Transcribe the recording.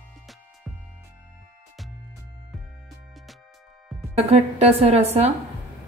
घट्टसर असं.